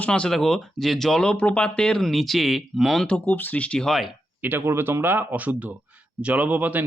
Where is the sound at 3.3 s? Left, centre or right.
Left.